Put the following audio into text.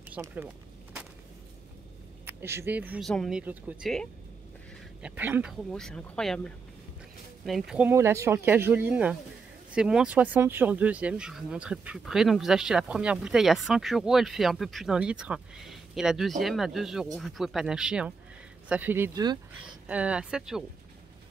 Tout simplement. Je vais vous emmener de l'autre côté. Il y a plein de promos, c'est incroyable. On a une promo là sur le Cajoline. C'est moins 60 sur le deuxième. Je vais vous montrer de plus près. Donc vous achetez la première bouteille à 5 €. Elle fait un peu plus d'un litre. Et la deuxième à 2 €. Vous pouvez panacher, hein. Ça fait les deux à 7 €.